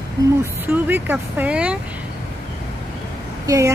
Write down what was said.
Musubi Café. Y allá